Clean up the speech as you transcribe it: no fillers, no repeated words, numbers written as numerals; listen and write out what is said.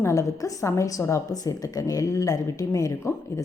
அளவுக்கு சமையல் சோடாப்பு சேர்த்துக்கங்க. எல்லார் வீட்டையுமே இருக்கும். இதை.